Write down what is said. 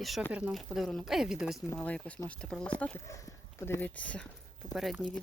І шопер нам в подарунок. А я відео знімала якось, можете пролистати, подивитися попереднє відео.